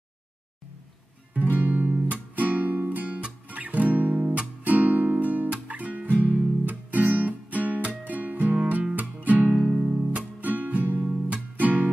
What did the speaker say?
(no speech)